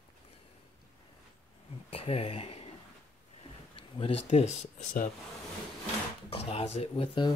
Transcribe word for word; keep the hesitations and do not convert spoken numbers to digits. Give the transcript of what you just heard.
Okay. What is this? It's a closet with a